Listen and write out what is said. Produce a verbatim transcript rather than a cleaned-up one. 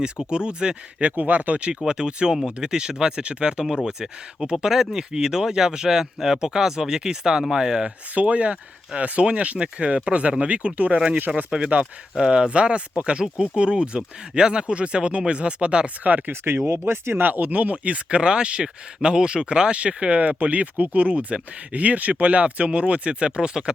Кукурудзи, яку варто очікувати у цьому дві тисячі двадцять четвертому році. У попередніх відео я вже е, показував, який стан має соя, е, соняшник, е, про зернові культури раніше розповідав. Е, Зараз покажу кукурудзу. Я знаходжуся в одному із господарств Харківської області на одному із кращих, наголошую, кращих е, полів кукурудзи. Гірші поля в цьому році — це просто.